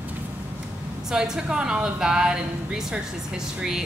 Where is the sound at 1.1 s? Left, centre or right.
Centre.